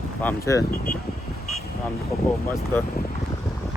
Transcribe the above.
Farm છે. Farm બહુ મસ્ત.